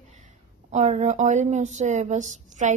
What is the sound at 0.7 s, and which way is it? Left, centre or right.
A woman's voice, right.